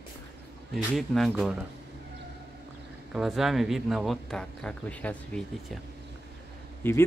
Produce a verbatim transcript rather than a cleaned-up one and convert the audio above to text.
И вид на гору. Глазами видно вот так, как вы сейчас видите. И вид.